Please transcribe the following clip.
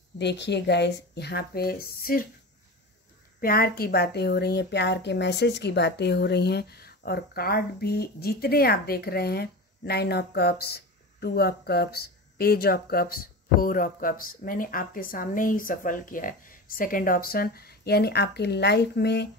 देखिए गाइस, यहाँ पे सिर्फ प्यार की बातें हो रही हैं, प्यार के मैसेज की बातें हो रही हैं। और कार्ड भी जितने आप देख रहे हैं, 9 of cups, 2 of cups, page of cups, 4 of cups, मैंने आपके सामने ही सफल किया है। सेकंड ऑप्शन, यानी आपके लाइफ में।